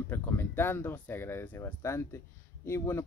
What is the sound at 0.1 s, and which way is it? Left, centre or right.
Speech, centre.